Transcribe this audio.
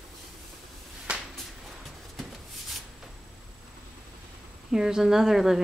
Here's another living